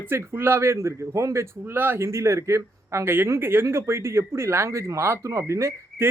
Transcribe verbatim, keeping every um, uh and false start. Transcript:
Website ஃபுல்லாகவே இருந்திருக்கு. Home page ஃபுல்லாக ஹிந்தியில் இருக்குது. அங்கே எங்கே எங்கே போயிட்டு எப்படி லாங்குவேஜ் மாற்றணும் அப்படின்னு.